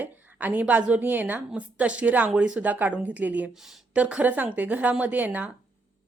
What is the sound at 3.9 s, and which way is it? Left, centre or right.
A woman's voice, centre.